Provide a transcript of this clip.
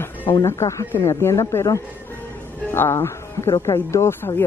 A una caja que me atienda, pero creo que hay dos abiertas.